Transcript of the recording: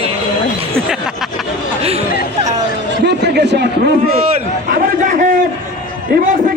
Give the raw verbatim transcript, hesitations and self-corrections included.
দূর থেকে শট রফিক, আবার জাহেদ। এই বক্সে।